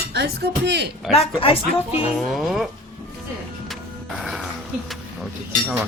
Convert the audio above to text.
아이스 커피. 나 아이스 커피. 어. 아, 이렇게 기가.